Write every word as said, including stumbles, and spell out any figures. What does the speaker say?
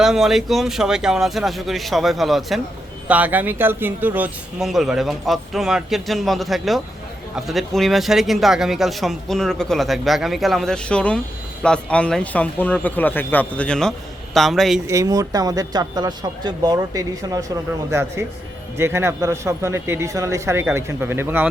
আসসালামু আলাইকুম, সবাই কেমন আছেন? আশা করি সবাই ভালো আছেন। তো আগামীকাল কিন্তু রোজ মঙ্গলবার এবং অত্র মার্কেট জোন বন্ধ থাকলেও আপনাদের পূর্ণিমা শাড়ি কিন্তু আগামীকাল সম্পূর্ণরূপে খোলা থাকবে। আগামীকাল আমাদের showroom plus online সম্পূর্ণরূপে খোলা থাকবে আপনাদের জন্য। তো আমরা এই এই মুহূর্তে আমাদের চারতলার সবচেয়ে বড় ট্রেডিশনাল শোরুমটার মধ্যে আছি, যেখানে আপনারা সব ধরনের ট্রেডিশনাল শাড়ি কালেকশন পাবেন এবং আমাদের।